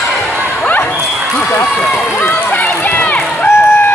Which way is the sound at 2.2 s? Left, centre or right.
Left.